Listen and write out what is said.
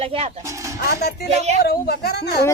घ्या आता. आता तिला मोर उभं करा ना.